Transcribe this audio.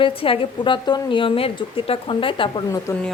আগে পুরাতন নিয়মের যুক্তিটা খণ্ডায়, তারপর নতুন নিয়ম।